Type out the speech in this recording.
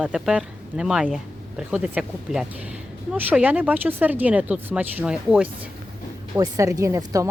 А тепер немає. Приходиться купляти. Ну що, я не бачу сардіни тут смачної. Ось сардіни в томаті.